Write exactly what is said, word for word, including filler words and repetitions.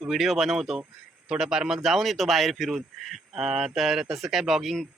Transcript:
Video बनवतो थोडंफार, मग जाऊन येतो बाहेर फिरून. अं, तर तसं काय ब्लॉगिंग.